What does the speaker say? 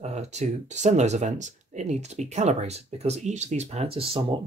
to send those events, it needs to be calibrated because each of these pads is somewhat